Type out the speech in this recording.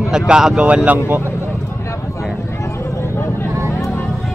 Nagkaagawan lang po. Yan.